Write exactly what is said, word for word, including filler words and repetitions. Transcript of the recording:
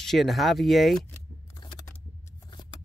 Javier.